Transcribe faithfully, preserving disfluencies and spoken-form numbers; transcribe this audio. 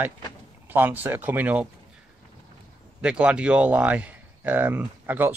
Plants that are coming up, the gladioli. Um, I got